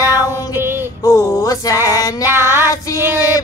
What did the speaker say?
आऊंगी। हो सन्यासी।